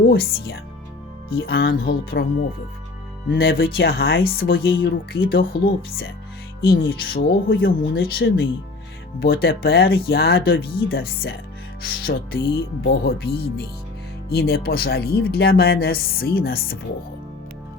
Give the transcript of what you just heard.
Ось я. І ангел промовив: Не витягай своєї руки до хлопця і нічого йому не чини, бо тепер я довідався, що ти богобійний, і не пожалів для мене сина свого.